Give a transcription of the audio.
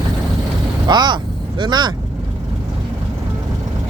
อ๋อเดินมา